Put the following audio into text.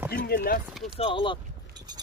Кимге насип кылса, алат.